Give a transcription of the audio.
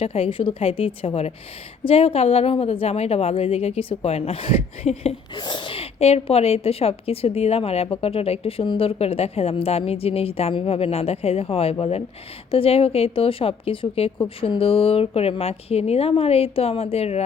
খাই, শুধু খাইতে ইচ্ছা করে। যাই হোক, আল্লাহর রহমতে জামাইটা ভালো, এদিকে কিছু কয় না। এরপরে তো সব কিছু দিলাম, আর অ্যাভোকাডোটা একটু সুন্দর করে দেখালাম। দামি জিনিস দামিভাবে না দেখাইলে হয় বলেন তো? যাই হোক, এই তো সব কিছুকে খুব সুন্দর করে মাখিয়ে নিলাম। আর এই তো আমাদের।